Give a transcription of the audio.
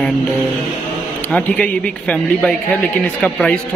And हाँ ठीक है, ये भी एक फैमिली बाइक है, लेकिन इसका प्राइस।